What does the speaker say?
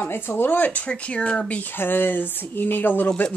It's a little bit trickier because you need a little bit